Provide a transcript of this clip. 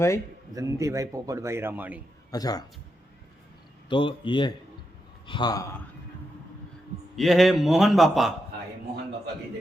भाई? जयंतीभाई पोपटभाई रामाणी। अच्छा, तो ये, हाँ, ये है मोहन बापा। हाँ, ये मोहन बापा की।